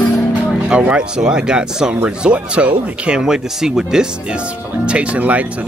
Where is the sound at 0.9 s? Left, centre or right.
Centre.